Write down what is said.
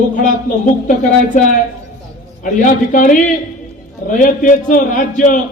जोखडातनं मुक्त करायचं आहे आणि या ठिकाणी रयतेचं राज्य.